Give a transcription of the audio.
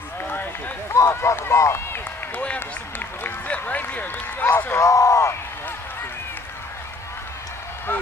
All right, nice. Come on, drop the ball. Go after some people. This is it right here. This is our turn.